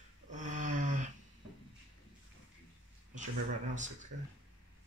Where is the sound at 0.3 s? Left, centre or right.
Right.